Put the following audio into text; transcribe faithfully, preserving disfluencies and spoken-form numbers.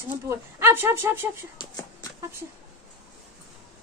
Apsha apsha apsha apsha apsha.